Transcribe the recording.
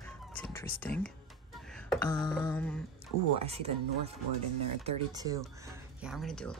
It's interesting. Ooh, I see the Northwood in there at 32. Yeah, I'm gonna do a